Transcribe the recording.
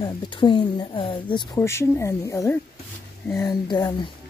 between this portion and the other. And